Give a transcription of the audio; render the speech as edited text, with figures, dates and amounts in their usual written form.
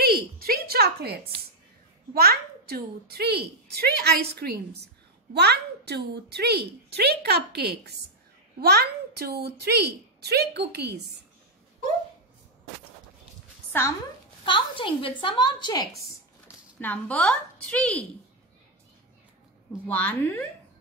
3. 3 chocolates. 1, 2, 3. 3 ice creams. 1, 2, 3. 3 cupcakes. 1, 2, 3. 3 cookies. Some counting with some objects. Number 3. 1,